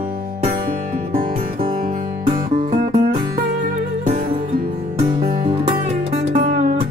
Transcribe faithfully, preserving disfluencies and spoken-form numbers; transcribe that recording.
(no speech)